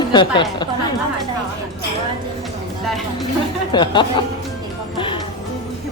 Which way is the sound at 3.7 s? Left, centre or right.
Centre.